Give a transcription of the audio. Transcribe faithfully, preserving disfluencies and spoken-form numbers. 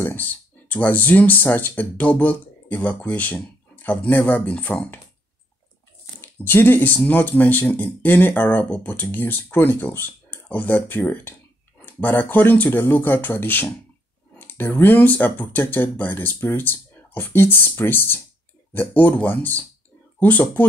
To assume such a double evacuation have never been found. Jidi is not mentioned in any Arab or Portuguese chronicles of that period, but according to the local tradition, the ruins are protected by the spirits of its priests, the Old Ones, who supposedly.